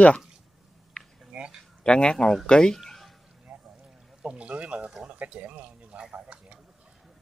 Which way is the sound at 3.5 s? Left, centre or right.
Right.